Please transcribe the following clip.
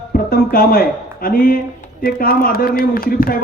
प्रथम काम आहे आणि ते काम आदरणीय मुश्रीफ साहेब.